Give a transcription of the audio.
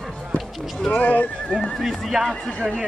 Un frizian tsiganel.